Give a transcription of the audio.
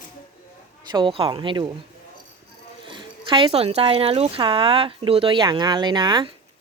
โชว์ของให้ดู ใครสนใจนะลูกค้าดูตัวอย่างงานเลยนะ